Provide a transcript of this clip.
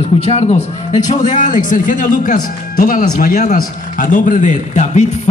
Escucharnos. El show de Alex, el genio Lucas, todas las mañanas, a nombre de David.